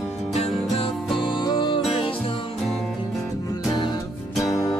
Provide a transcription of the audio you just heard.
And the forest only gives them love.